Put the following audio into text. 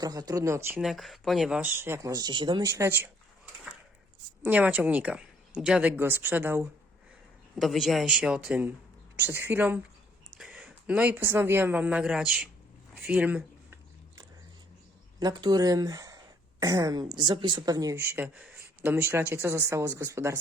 Trochę trudny odcinek, ponieważ, jak możecie się domyśleć, nie ma ciągnika. Dziadek go sprzedał. Dowiedziałem się o tym przed chwilą. No i postanowiłem wam nagrać film, na którym z opisu pewnie już się domyślacie, co zostało z gospodarstwa.